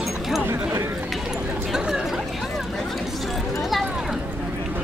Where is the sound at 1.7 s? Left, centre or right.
Centre.